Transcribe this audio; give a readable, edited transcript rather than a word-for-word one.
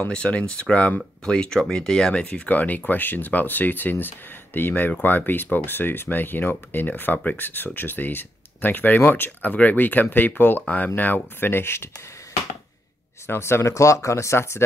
On this on Instagram, please drop me a DM if you've got any questions about suitings that you may require bespoke suits making up in fabrics such as these. Thank you very much. Have a great weekend, people. I'm now finished. It's now 7 o'clock on a Saturday.